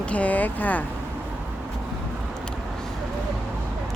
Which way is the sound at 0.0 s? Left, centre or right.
Left.